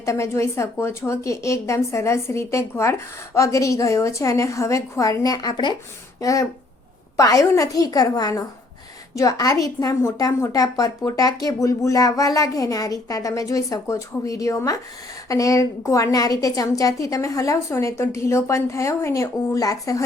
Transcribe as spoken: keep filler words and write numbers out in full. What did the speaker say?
તમે જોઈ શકો છો કે એકદમ સરસ રીતે ગોળ ઓગળી ગયો છે અને હવે ગોળને આપણે પાયો નથી કરવાનો. જો આ રીતના મોટા મોટા પરપોટા કે બુલબુલા આવવા લાગે ને, આ રીતના તમે જોઈ શકો છો વિડીયોમાં, અને ગોળને આ રીતે ચમચાથી તમે હલાવશો ને તો ઢીલો પણ થયો હોય ને એવું લાગશે.